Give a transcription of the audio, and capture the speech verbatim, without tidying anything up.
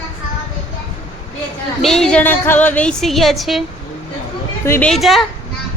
બે જણા ખાવા બેસી ગયા છે. તું બે જા.